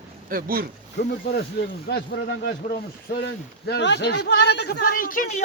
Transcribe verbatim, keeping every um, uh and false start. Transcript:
Evet, buyurun. Kömür parası diyorsunuz. Kaç paradan kaç para olmuş? Söyleyin. Bak bu aradaki parayı kim yiyor?